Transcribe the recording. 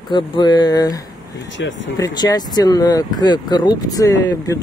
Как бы причастен к коррупции.